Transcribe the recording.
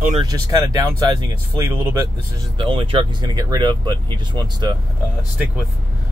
Owner's just kind of downsizing his fleet a little bit. This is the only truck he's going to get rid of, but he just wants to stick with